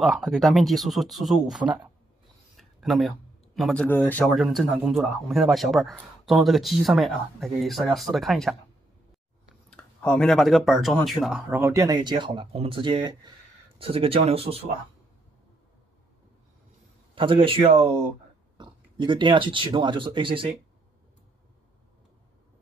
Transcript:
啊，它给单片机输出5伏呢，看到没有？那么这个小板就能正常工作了啊。我们现在把小板装到这个机器上面啊，来给大家试着看一下。好，我们现在把这个板装上去了啊，然后电呢也接好了，我们直接测这个交流输出啊。它这个需要一个电压器启动啊，就是 ACC。